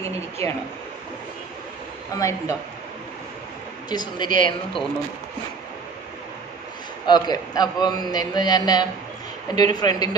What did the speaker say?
ഇങ്ങനെ ഇരിക്കുകയാണ്. നന്നായിട്ടുണ്ടോ? ഇച്ചിരി സുന്ദരിയായെന്ന് തോന്നുന്നു. ഓക്കെ, അപ്പം ഇന്ന് ഞാൻ എന്റെ ഒരു ഫ്രണ്ടിന്റെ